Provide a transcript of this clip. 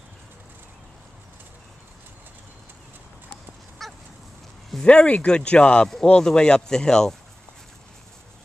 Very good job all the way up the hill.